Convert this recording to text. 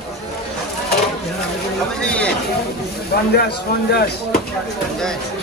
50 50।